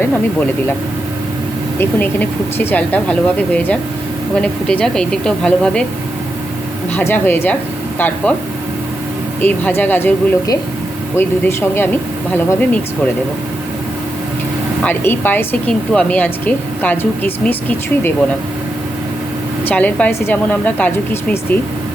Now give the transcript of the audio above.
আমি বলে দিলাম। দেখুন এখানে ফুটছে চালটা, ভালোভাবে হয়ে যাক, ওখানে ফুটে যাক, এই দিকটাও ভালোভাবে ভাজা হয়ে যাক। তারপর এই ভাজা গাজরগুলোকে ওই দুধের সঙ্গে আমি ভালোভাবে মিক্স করে দেব। আর এই পায়েসে কিন্তু আমি আজকে কাজু কিশমিশ কিছুই দেব না। চালের পায়েসে যেমন আমরা কাজু কিশমিশ দিই,